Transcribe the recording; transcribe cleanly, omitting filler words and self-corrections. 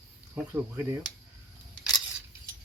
หกสูบคือเดียว